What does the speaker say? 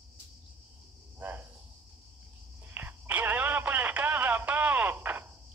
Ναι. Γεδεών από Λευκάδα, ΠΑΟΚ.